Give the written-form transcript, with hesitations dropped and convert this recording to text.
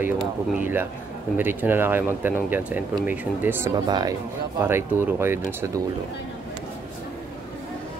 Kayong pumila. Dumiretso na lang kayo magtanong dyan sa information desk sa babae para ituro kayo dun sa dulo.